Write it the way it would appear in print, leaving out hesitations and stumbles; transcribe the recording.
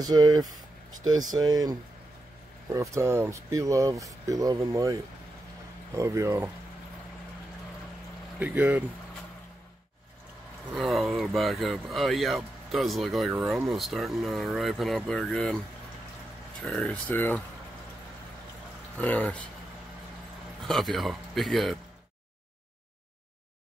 Safe, stay sane. Rough times. Be love and light. I love y'all. Be good. Oh, a little back up. Oh, yeah, it does look like Aroma's starting to ripen up there good. Cherries too. Anyways, love y'all. Be good.